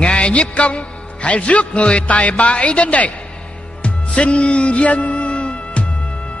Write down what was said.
Ngài Nhiếp Công hãy rước người tài ba ấy đến đây. Xin dân.